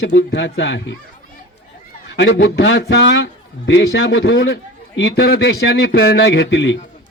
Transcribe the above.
बुद्धाचा आहे आणि बुद्धाचा देशामधून इतर देशांनी प्रेरणा घेतली.